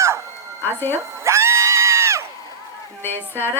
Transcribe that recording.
아세요? 네! 내 사랑.